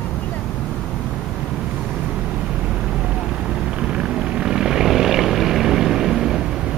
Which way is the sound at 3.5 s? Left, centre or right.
Centre.